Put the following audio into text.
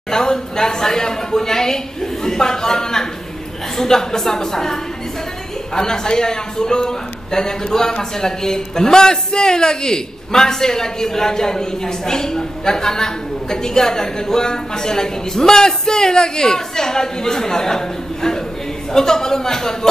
Tahun dan saya mempunyai empat orang anak sudah besar-besar. Anak saya yang sulung dan yang kedua masih lagi belajar. Masih lagi. Masih lagi belajar di universiti dan anak ketiga dan kedua masih lagi di sekolah. Masih lagi. Masih lagi di sekolah. Untuk makluman tuan-tuan.